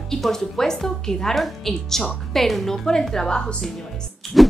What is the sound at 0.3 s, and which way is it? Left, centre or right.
A woman's voice, centre.